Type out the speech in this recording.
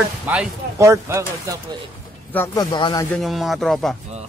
May? Court. May court na po. Sakto, baka nandyan yung mga tropa. Oo.